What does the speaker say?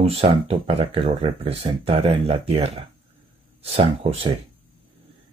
Un santo para que lo representara en la tierra, San José.